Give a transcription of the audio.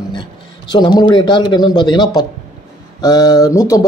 So நம்மளுடைய target என்னென்னு பார்த்தீங்கன்னா 150.